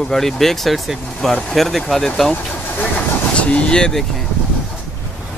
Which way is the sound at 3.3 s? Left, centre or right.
Left.